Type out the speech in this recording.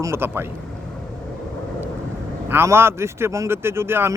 পূর্ণতা পায়। আমার দৃষ্টিভঙ্গিতে যদি আমি